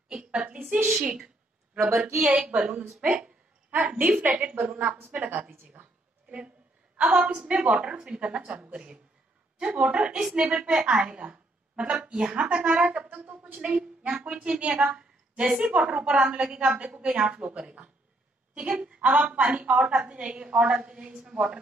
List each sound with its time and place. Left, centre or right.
0.1 s a sound: centre
2.1 s a woman's voice: centre
3.7 s a woman's voice: right
7.0 s a woman's voice: right